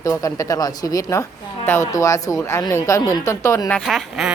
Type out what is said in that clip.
ตัวกันไปตลอดชีวิตเนาะเต่าตัวสูตรอันหนึ่งก็หมื่นต้นๆนะคะ